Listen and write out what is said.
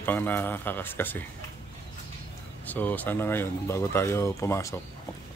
Pang nakakaskas eh. So sana ngayon bago tayo pumasok,